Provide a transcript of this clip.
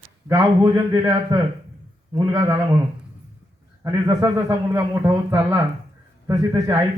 गाव भोजन दिले जातं मुलगा झाला म्हणून. आणि जसा जसा मुलगा मोठा होत चालला तशी तशी आई.